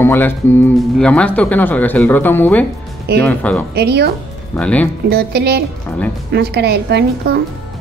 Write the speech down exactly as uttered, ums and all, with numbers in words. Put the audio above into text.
Como las, lo más que no salga es el Rotom V, yo me enfado. Erio. Vale. Dottler. Vale. Máscara del Pánico.